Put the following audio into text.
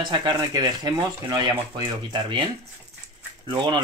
Esa carne que dejemos, que no hayamos podido quitar bien, luego nos